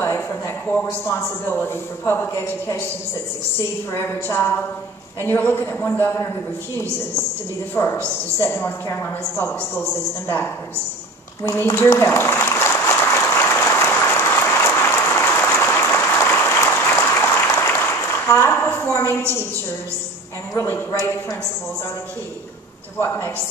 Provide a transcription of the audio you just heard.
From that core responsibility for public educations that succeed for every child, and you're looking at one governor who refuses to be the first to set North Carolina's public school system backwards. We need your help. High-performing teachers and really great principals are the key to what makes